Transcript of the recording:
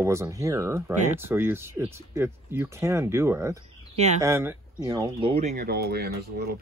Wasn't here, right? Yeah. So you can do it. Yeah. And you know, loading it all in is a little